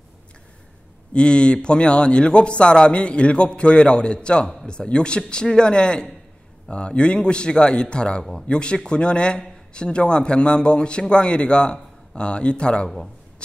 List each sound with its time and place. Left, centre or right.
1.1 s a man's voice: centre